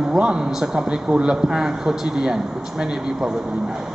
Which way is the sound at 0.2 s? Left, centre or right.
Centre.